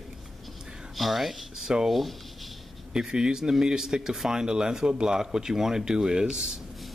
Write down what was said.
Alright, so if you're using the meter stick to find the length of a block, what you want to do is